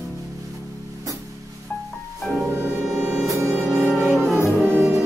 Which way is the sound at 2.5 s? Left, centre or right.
Right.